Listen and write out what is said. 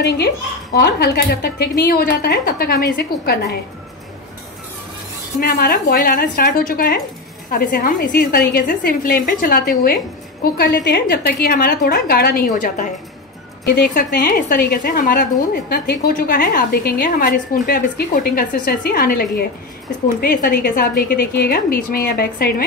करेंगे और हल्का जब तक थिक नहीं हो जाता है तब तक हमें इसे कुक करना है। इसमें हमारा बॉयल आना स्टार्ट हो चुका है। अब इसे हम इसी तरीके से सिम फ्लेम पे चलाते हुए कुक कर लेते हैं जब तक कि हमारा थोड़ा गाढ़ा नहीं हो जाता है। ये देख सकते हैं इस तरीके से हमारा दूध इतना थिक हो चुका है। आप देखेंगे हमारे स्पून पे अब इसकी कोटिंग कंसिस्टेंसी आने लगी है। स्पून पे इस तरीके से आप लेके देखिएगा, बीच में या बैक साइड में।